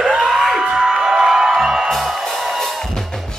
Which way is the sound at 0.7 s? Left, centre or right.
Right.